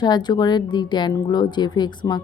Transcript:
সাহায্য করে, দি ট্যানগুলো যে ফেস মাস্ক।